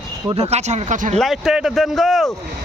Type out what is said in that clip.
ওটা কাছাড় কাছাড়। লাইটটা এটা দেন গো।